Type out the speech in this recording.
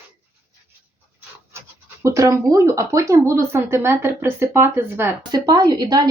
Утрамбую, а потім буду сантиметр присипати зверху. Присипаю і далі.